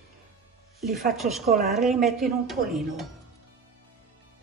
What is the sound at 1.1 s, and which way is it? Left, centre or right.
A woman's voice, centre.